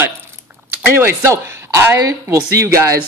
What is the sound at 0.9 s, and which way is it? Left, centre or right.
Speech, right.